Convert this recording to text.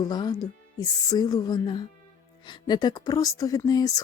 Владу і силу вона, не так просто від неї.